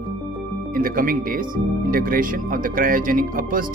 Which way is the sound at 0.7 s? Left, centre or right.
Right.